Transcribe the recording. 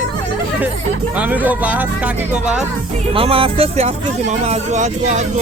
মামি গো বাস, কাকি গো বাস, মামা আসতেছি আসতেছি, মামা আসবো আসবো আসবো।